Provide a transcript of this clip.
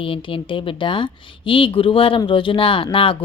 ఏంటి అంటే బిడ్డ, ఈ గురువారం రోజున నా